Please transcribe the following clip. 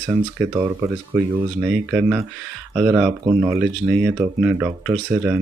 के तौर पर इसको यूज़ नहीं करना। अगर आपको नॉलेज नहीं है तो अपने डॉक्टर से।